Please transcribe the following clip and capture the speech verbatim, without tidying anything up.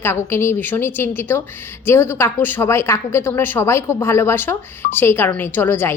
কাকুকে নিয়ে ভীষণই চিন্তিত, যেহেতু কাকু সবাই কাকুকে তোমরা সবাই খুব ভালোবাসো, সেই কারণেই চলো যাই।